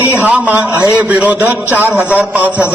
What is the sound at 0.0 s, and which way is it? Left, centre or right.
A man's voice, centre.